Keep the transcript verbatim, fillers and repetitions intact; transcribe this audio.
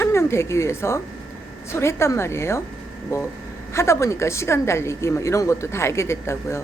명 되기 위해서 서로 했단 말이에요. 뭐 하다 보니까 시간 달리기 뭐 이런 것도 다 알게 됐다고요.